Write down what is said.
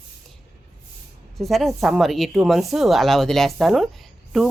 చూసారా, సమ్మర్ ఈ 2 మంత్స్ అలా వదిలేస్తాను. 2.